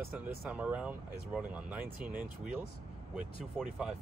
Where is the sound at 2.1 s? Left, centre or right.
Right.